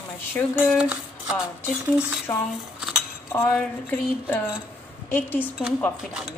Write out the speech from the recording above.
Sugar और जितनी strong और करीब 1 टीस्पून कॉफ़ी डालनी।